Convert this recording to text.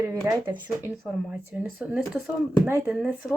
Перевіряйте всю інформацію. Не стосовно, знаєте, не.